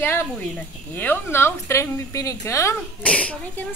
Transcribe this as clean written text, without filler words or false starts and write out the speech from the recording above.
Diabo, William. Eu não, os três me pinicando. Eu tô nem querendo.